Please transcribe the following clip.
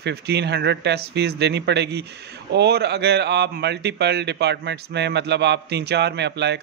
1500 test fees देनी पड़ेगी। और अगर आप मल्टीपल डिपार्टमेंट्स में, मतलब आप 3-4 में अप्लाई।